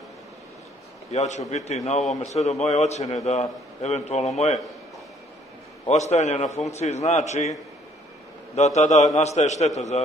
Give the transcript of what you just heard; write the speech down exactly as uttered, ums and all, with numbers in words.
Ja ću biti na ovome sve do moje ocjene da eventualno moje ostajanje na funkciji znači da tada nastaje šteta za